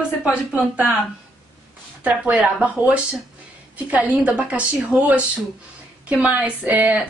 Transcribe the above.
Você pode plantar trapoeraba roxa, fica lindo, abacaxi roxo, que mais?